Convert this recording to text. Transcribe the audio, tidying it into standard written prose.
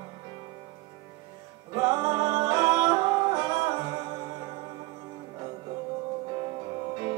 Long ago.